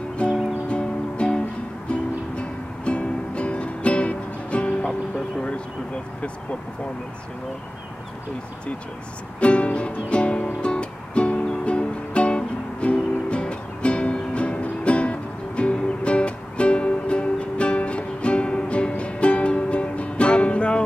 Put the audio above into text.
Proper preparation prevents piss poor performance, you know? That's what they used to teach us. I don't know.